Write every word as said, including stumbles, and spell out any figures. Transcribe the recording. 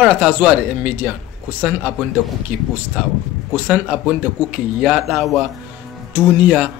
Ta zuwa da 'yan midiya, ku san abin da kuke postawa, ku san abin da kuke yaɗawa duniya.